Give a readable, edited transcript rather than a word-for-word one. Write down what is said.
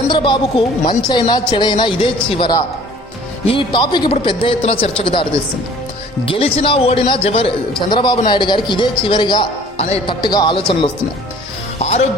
చంద్రబాబుకు మంచైనా చెడైనా ఇదే చివర. ఈ టాపిక్ ఇప్పుడు పెద్ద ఎత్తున చర్చకు దారితీస్తుంది. గెలిచినా ఓడినా చంద్రబాబు నాయుడు గారికి ఇదే చివరిగా అనేటట్టుగా ఆలోచనలు వస్తున్నాయి.